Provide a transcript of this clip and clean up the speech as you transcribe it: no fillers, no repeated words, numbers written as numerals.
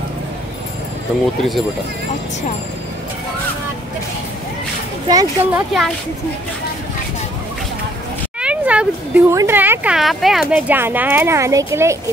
गंगोत्री से बेटा। अच्छा फ्रेंड्स, गंगा की आरती थी। फ्रेंड्स अब ढूंढ रहे हैं कहाँ पे हमें जाना है नहाने के लिए।